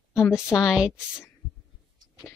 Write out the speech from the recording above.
On the sides.